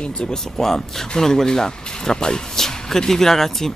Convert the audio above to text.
Questo qua, uno di quelli là strappati. Che dirvi ragazzi?